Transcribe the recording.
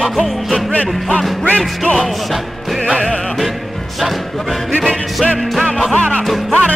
Coals and red hot brimstone. Yeah. He made it seven times hotter, hotter.